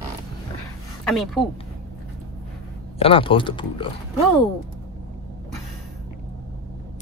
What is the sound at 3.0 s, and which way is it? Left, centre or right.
Speech, centre.